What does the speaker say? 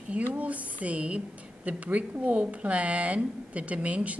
You will see the brick wall plan, the dimensions.